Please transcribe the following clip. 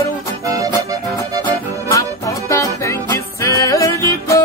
A porta tem que ser de couro.